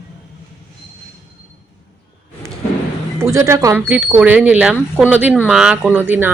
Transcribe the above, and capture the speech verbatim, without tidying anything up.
পুজোটা কমপ্লিট করে নিলাম। কোনো দিন মা, কোনো দিন।